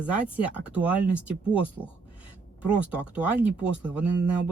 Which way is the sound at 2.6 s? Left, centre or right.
Centre.